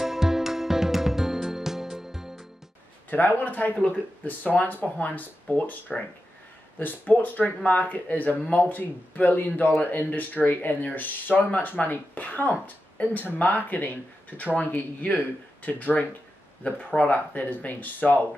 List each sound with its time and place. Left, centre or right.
0.0 s music: centre
3.1 s speech: left